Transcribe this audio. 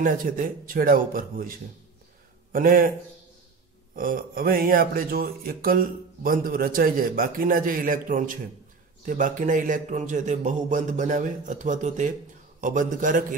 છે તે છેડા ઉપર હોય છે. અને હવે અહીંયા આપણે જો એકલ બંધ રચાઈ જાય, બાકીના જે ઇલેક્ટ્રોન છે તે બહુબંધ બનાવે અથવા તો તે અબંધકારક.